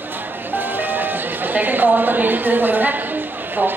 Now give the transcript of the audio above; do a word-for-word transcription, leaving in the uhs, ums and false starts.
This is the second call for Dennis Hedegaard Johansen.